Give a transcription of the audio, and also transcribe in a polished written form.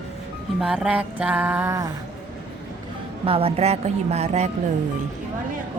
หิมะแรกจ้า มาวันแรกก็หิมะแรกเลย